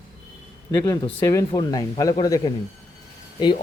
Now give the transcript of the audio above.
দেখলেন তো 749, ভালো করে দেখে নিন। এই।